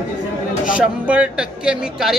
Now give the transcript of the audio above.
100% मी कार्य.